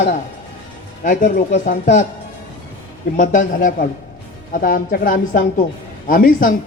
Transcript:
काढा, नाहीतर लोक सांगतात की मतदान झाल्यावर काढू. आता आमच्याकडे आम्ही सांगतो.